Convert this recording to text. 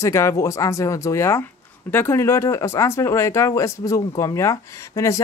Egal wo, aus Arnsberg und so, ja? Und da können die Leute aus Arnsberg oder egal wo es besuchen kommen, ja? Wenn es hier